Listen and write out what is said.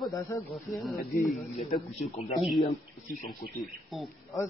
Elle dit il était couché comme ça sur son côté. Où?